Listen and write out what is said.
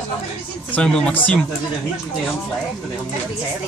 С вами был Максим.